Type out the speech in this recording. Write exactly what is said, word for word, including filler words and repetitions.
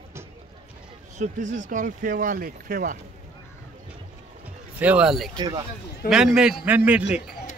So this is called Phewa Lake. Phewa. Phewa Lake. Phewa. Man-made, man-made lake.